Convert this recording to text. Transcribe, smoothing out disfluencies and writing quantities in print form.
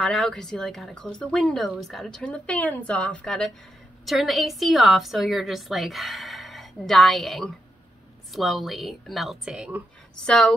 Hot out because you like gotta close the windows, gotta turn the fans off, gotta turn the AC off, so you're just like dying, slowly melting. So